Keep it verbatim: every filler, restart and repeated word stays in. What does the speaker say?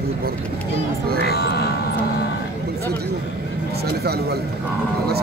برضه كل كل فيديو سأل فعل الوالدة الناس.